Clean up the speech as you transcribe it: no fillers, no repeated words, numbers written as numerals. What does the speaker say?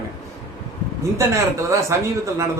இந்த நேரத்தில் தான் சமீபத்தில் நடந்த